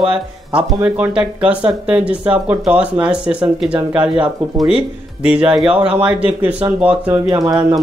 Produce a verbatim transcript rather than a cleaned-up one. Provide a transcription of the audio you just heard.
है, आप हमें कांटेक्ट कर सकते हैं, जिससे आपको toss match session की जानकारी आपको पूरी दी जाएगी। और हमारे डिस्क्रिप्शन बॉक्स में भी हमारा नंबर।